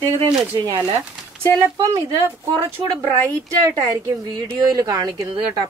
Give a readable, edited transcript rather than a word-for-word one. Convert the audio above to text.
പ്രത്യേകത എന്ന് വെച്ച് കഴിഞ്ഞാല് ചിലപ്പം ഇത് കുറച്ചുകൂടെ ബ്രൈറ്റ് ആയിട്ടായിരിക്കും വീഡിയോയിൽ കാണിക്കുന്നത് കേട്ടോ.